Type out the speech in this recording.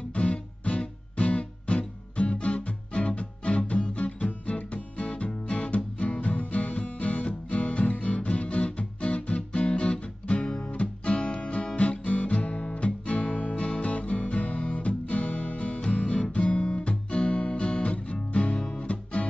(no speech)